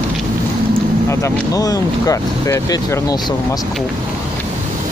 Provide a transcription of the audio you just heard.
Надо мною МКАД, ты опять вернулся в Москву.